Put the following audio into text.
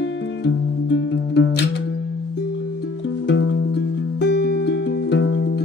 (no speech)